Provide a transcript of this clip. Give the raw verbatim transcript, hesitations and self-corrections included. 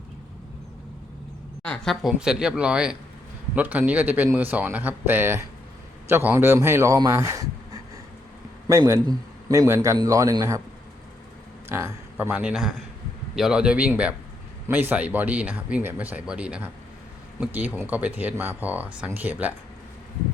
อ่ะครับผมเสร็จเรียบร้อย รถคันนี้ก็จะเป็นมือสองนะครับ แต่เจ้าของเดิมให้ล้อมา ไม่เหมือนไม่เหมือนกันล้อหนึ่งนะครับ อ่า ประมาณนี้นะฮะ เดี๋ยวเราจะวิ่งแบบไม่ใส่ body นะครับ วิ่งแบบไม่ใส่ body นะครับ เมื่อกี้ผมก็ไป test มาพอสังเขปแล้ว